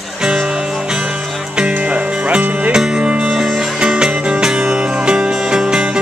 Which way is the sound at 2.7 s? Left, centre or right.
Centre.